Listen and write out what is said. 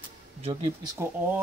जो कि इसको और।